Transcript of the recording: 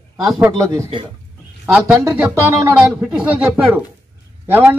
హాస్పిటల్లో తీసుకెళ్లారు. వాళ్ళ తండ్రి చెప్తానే ఉన్నాడు, ఆయన పిటిషన్ చెప్పాడు, ఏమండి.